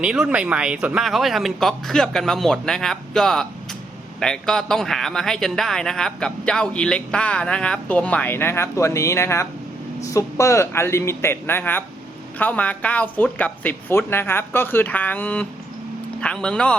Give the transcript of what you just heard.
นี้รุ่นใหม่ๆ ส่วนมากเขาก็ทำเป็นก๊อกเคลือบกันมาหมดนะครับ ก็ แต่ก็ต้องหามาให้จนได้นะครับ กับเจ้า Electa นะครับ ตัวใหม่นะครับ ตัวนี้นะครับ Super Unlimited นะครับ เข้ามา 9 ฟุตกับ 10 ฟุตนะครับ ก็คือทางเมืองนอก